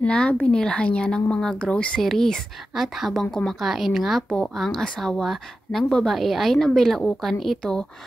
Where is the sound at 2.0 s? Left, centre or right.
Centre.